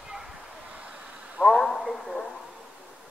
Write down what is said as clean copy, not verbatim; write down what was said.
もうすぐ。